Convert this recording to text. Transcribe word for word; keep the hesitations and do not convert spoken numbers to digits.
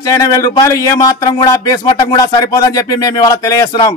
ఎనభై వేల రూపాయలు ఏ మాత్రం కూడా బేస్ మట్టం కూడా సరిపోదని చెప్పి మేము ఇవాళ తెలియజేస్తున్నాం.